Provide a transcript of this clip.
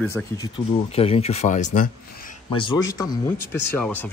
Aqui de tudo que a gente faz, né? Mas hoje tá muito especial essa.